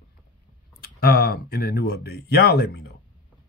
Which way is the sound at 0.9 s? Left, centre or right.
Left.